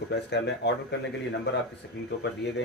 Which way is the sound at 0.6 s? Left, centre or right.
Left.